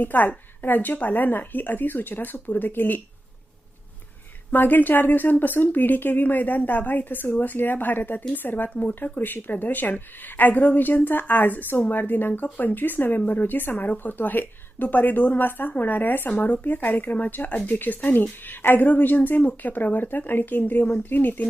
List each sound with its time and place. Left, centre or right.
0.0 s speech: left
4.5 s speech: left